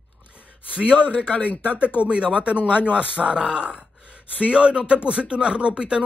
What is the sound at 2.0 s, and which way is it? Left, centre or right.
Speech, right.